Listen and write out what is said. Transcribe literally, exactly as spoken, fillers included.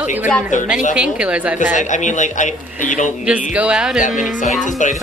Even how many painkillers I've had. Like, I mean, like, I you don't need Just go out and that many sciences, but I just.